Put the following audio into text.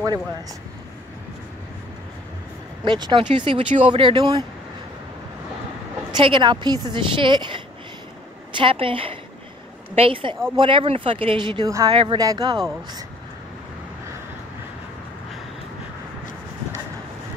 What it was. Bitch, don't you see what you over there doing? Taking out pieces of shit, tapping, basing, whatever the fuck it is you do, however that goes.